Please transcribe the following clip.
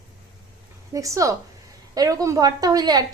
দেখছো, এরকম ভর্তা হইলে আর।